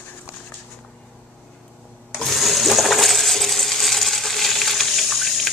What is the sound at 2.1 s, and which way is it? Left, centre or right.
Coin, centre.